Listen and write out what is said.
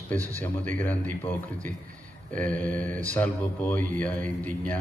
Spesso siamo dei grandi ipocriti, salvo poi a indignare.